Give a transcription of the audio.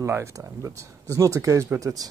Lifetime. But that's not the case, but it's